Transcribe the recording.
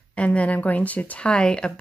And then I'm going to tie a